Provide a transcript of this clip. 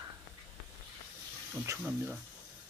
엄청납니다.